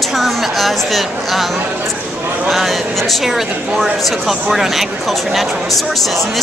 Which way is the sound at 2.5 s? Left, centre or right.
Centre.